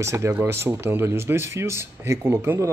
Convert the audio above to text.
Proceder agora soltando ali os dois fios, recolocando.